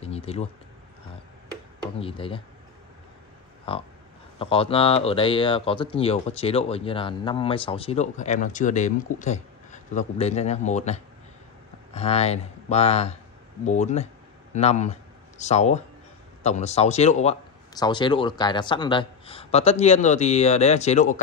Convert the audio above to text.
Để nhìn thấy luôn. Đấy, có nhìn thấy nhé. Đó. Nó có ở đây có rất nhiều các chế độ, như là 56 chế độ, các em đang chưa đếm cụ thể. Chúng ta cùng đếm ra nhé. 1 này, 2 này, 3, 4 này, 5 này, 6. Tổng là 6 chế độ các bạn. 6 chế độ được cài đặt sẵn ở đây. Và tất nhiên rồi thì đấy là chế độ.